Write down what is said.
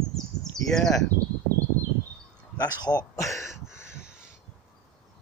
Yeah, that's hot.